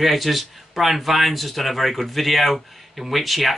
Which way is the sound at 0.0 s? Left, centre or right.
Centre.